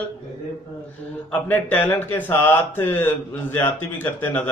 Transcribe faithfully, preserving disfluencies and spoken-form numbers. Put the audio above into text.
अपने टैलेंट के साथ ज्यादती भी करते नजर।